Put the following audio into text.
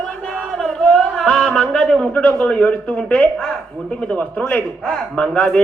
ఆ మంగాదేవి ముట్టుడొంకల్లో ఏడుస్తూ ఉంటే ఒంటి మీద వస్త్రం లేదు. మంగాదేవి.